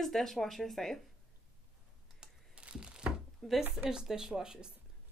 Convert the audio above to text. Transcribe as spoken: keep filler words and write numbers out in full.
Is dishwasher safe. This is dishwasher safe.